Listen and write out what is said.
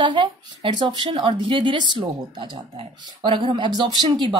है एड्सॉर्प्शन और धीरे धीरे स्लो होता जाता है। और अगर हम एब्जॉर्प्शन की बात